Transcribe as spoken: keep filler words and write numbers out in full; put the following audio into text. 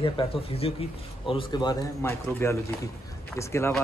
है पैथोफिजियो की और उसके बाद है माइक्रोबायोलॉजी की। इसके अलावा।